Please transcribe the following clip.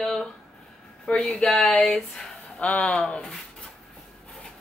For you guys.